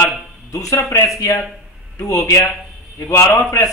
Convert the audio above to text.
दूसरा प्रेस किया 2 हो गया, एक बार और प्रेस।